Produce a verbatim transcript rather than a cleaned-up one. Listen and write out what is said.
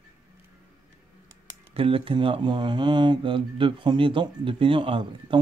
قال لك هنا deux premières dents de pignon arbré. Donc.